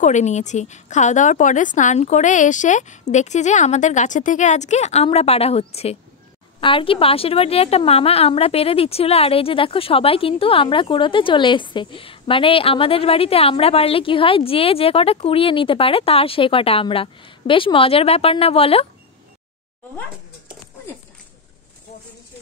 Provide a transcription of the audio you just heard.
করে নিয়েছি। খাওয়া দাওয়ার পরে স্নান করে এসে দেখছি যে আমাদের গাছের থেকে আজকে আমরা পাড়া হচ্ছে। আর কি পাশের বাড়ির একটা মামা আমরা পেরে দিচ্ছিল। আর এই যে দেখো সবাই কিন্তু আমরা কুড়োতে চলে এসছে। মানে আমাদের বাড়িতে আমরা পারলে কি হয়, যে যে কটা কুড়িয়ে নিতে পারে তার সেই কটা আমরা। বেশ মজার ব্যাপার না বলো?